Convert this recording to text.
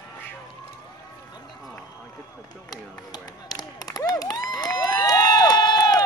Ah, I get the building out of the way.